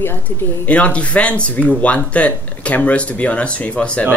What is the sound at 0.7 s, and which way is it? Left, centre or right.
Speech, left.